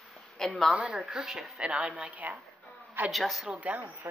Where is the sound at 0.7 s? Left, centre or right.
Right.